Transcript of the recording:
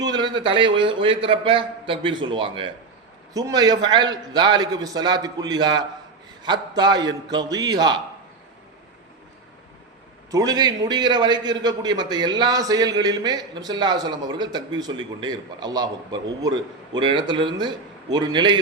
சுஜூதிலிருந்து தலையை உயர்த்துறப்ப தக்பீர் சொல்லுவாங்க. சும்ம யஃஅல் ذلك في ஸலாத்தி குல்லிஹா ஹத்தா யன்கதீஹா. தொழுகை முடிகிற வரைக்கும் இருக்கக்கூடிய மற்ற எல்லா செயல்களிலுமே நபி ஸல்லல்லாஹு அலைஹி வஸல்லம் அவர்கள் தக்பீர் சொல்லிக் கொண்டே இருப்பார். அல்லாஹ் அக்பர். ஒவ்வொரு ஒரு இடத்திலிருந்து ஒரு நிலை.